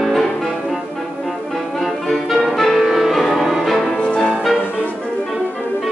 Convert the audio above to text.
(no speech)